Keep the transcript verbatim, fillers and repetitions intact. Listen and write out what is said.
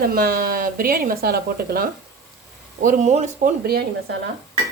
நம்ம பிரியாணி மசாலா போட்டுக்கலாம். ஒரு மூணு ஸ்பூன் பிரியாணி மசாலா.